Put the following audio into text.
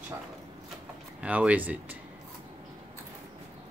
Chocolate. How is it?